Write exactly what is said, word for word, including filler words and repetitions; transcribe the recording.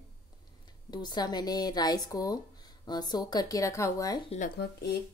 दूसरा मैंने राइस को सोक करके रखा हुआ है, लगभग एक।